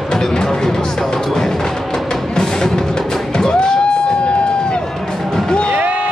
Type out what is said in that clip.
Them career just start to end. Gunshots send them to hell.